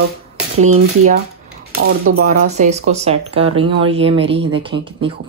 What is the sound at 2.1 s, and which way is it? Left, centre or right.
Speech, right.